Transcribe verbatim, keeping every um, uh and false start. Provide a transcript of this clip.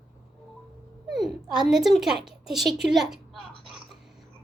Hmm, anladım kanka. Teşekkürler.